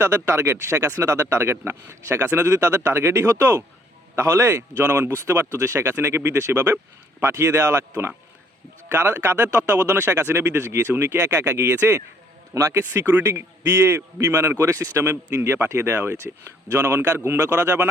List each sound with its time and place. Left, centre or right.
0.0 s a man's voice: right
12.9 s speech: right